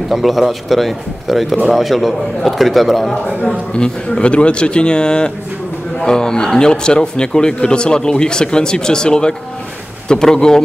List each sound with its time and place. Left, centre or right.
0.1 s speech: centre
3.4 s a man's voice: centre